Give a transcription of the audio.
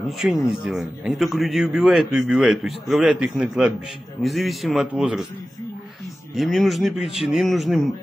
Ничего они не сделали. Они только людей убивают и убивают, то есть отправляют их на кладбище, независимо от возраста. Им не нужны причины, им нужны.